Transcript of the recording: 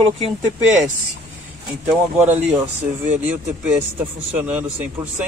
Coloquei um TPS. Então agora ali, ó, você vê ali o TPS está funcionando 100%.